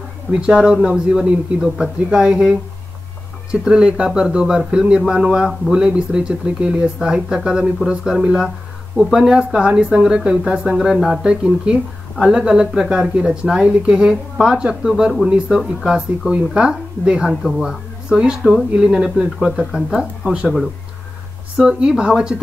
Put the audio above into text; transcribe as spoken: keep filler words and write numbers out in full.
विचार और नवजीवन इनकी दो पत्रिकाएं हैं। चित्रलेखा पर दो बार फिल्म निर्माण हुआ। भूले बिसरे चित्र के लिए साहित्य अकादमी पुरस्कार मिला। उपन्यास, कहानी संग्रह, कविता संग्रह, नाटक इनकी अलग अलग प्रकार की रचनाएं लिखे हैं। पाँच अक्टूबर उन्नीस सौ इक्यासी को इनका देहांत हुआ। ಸೊ ಇಷ್ಟು ಇಲ್ಲಿ ನೆನಪಿನಲ್ಲಿಟ್ಕೊಳ್ತಕ್ಕಂಥ ಅಂಶಗಳು. ಸೊ ಈ ಭಾವಚಿತ್ರ.